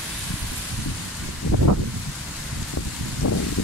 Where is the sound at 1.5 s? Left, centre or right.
Left.